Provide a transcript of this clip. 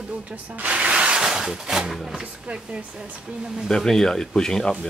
Ultrasound. Ultrasound, yeah. I suspect there's a splenomegaly. Definitely, yeah, it's pushing up. Yeah.